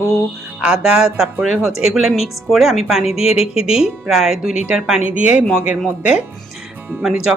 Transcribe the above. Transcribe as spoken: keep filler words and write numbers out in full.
আদা, তারপরে হচ্ছে এগুলো মিক্স করে আমি পানি দিয়ে রেখে দিই, প্রায় দুই লিটার পানি দিয়ে মগের মধ্যে, মানে।